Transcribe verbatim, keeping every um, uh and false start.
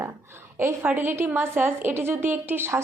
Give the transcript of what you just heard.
এই fertility massage এটি যদি একটি।